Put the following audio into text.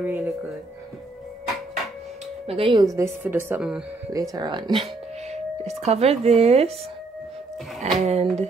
Really good. I'm gonna use this to do something later on. Just cover this and